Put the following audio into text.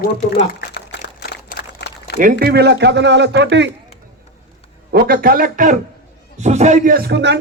పోతున్నా. ఎన్టీవీల కథనాలతోటి ఒక collector suicide చేసుకుందంటే.